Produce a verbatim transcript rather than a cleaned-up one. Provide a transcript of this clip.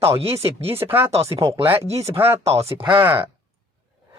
ต่อ ยี่สิบ ยี่สิบห้า ต่อ สิบหก และ ยี่สิบห้า ต่อ สิบห้า